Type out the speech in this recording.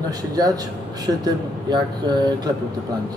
Się dziać przy tym, jak klepią te planki.